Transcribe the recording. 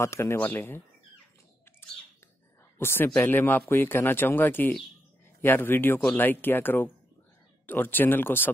बात करने वाले हैं। उससे पहले मैं आपको ये कहना चाहूँगा कि यार वीडियो को लाइक किया करो और चैनल को।